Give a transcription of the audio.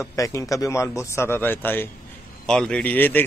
Packing का भी माल बहुत सारा रहता है ऑलरेडी। ये देख।